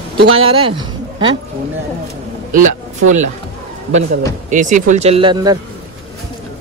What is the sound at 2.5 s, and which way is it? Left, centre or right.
Speech, right.